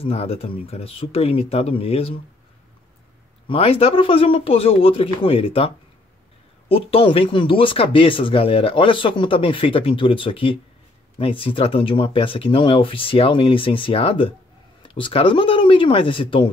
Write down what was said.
Nada também, cara. É super limitado mesmo. Mas dá pra fazer uma pose ou outra aqui com ele, tá? O Tom vem com duas cabeças, galera. Olha só como tá bem feita a pintura disso aqui. Né? Se tratando de uma peça que não é oficial nem licenciada, os caras mandaram bem demais nesse Tom.